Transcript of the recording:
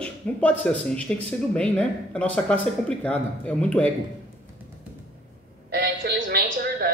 Não pode ser assim, a gente tem que ser do bem, né? A nossa classe é complicada, é muito ego. É, infelizmente é verdade.